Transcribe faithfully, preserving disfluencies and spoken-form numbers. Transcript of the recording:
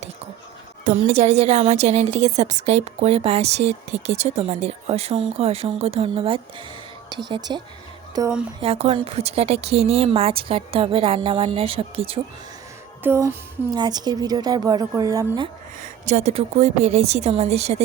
থেকো। তোমরা যারা যারা আমার চ্যানেলটিকে সাবস্ক্রাইব করে পাশে থেকেছো, তোমাদের অসংখ্য অসংখ্য ধন্যবাদ। ঠিক আছে, তো এখন ফুচকাটা খেয়ে নিয়ে মাছ কাটতে হবে, রান্না বান্নার সব কিছু। তো আজকের ভিডিওটা আর বড় করলাম না, যতটুকুই পেরেছি তোমাদের সাথে।